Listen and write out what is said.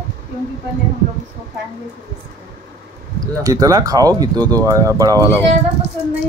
क्योंकि पहले हम लोग इसको खाएंगे फिर इसको। कितना खाओगी? दो दो आया बड़ा वाला। मुझे ज्यादा पसंद नहीं।